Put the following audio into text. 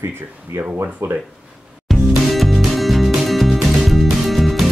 Future. You have a wonderful day.